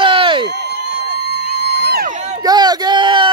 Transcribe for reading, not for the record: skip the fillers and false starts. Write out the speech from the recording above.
Go, Gary!